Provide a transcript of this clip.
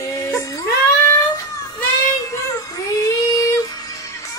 Nothing complete.